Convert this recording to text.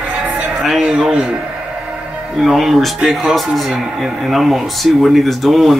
I ain't gonna, you know, I'm gonna respect hustlers and I'm gonna see what niggas doing.